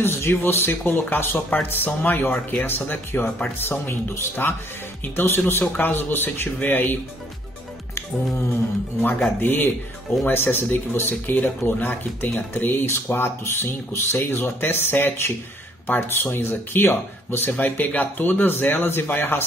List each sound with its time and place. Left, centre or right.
0.0 s speech: left
9.4 s speech: left